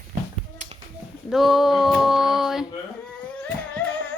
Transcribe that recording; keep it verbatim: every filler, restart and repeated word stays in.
Doei.